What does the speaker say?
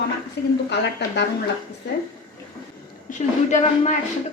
আমার কাছে কিন্তু কালারটা দারুণ লাগতেছে। আসলে দুইটা রান্না একসাথে।